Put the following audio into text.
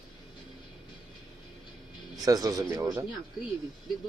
Все зрозуміло, да? Цього ж дня в Києві.